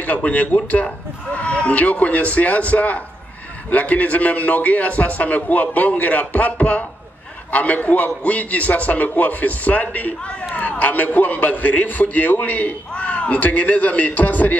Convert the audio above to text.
Kwenye guta, njoo kwenye siasa, lakini zimemnogea sasa. Amekuwa bonge la papa, amekuwa gwiji sasa, amekuwa fisadi, amekuwa mbadhirifu, jeuri, mtengeneza mitasari.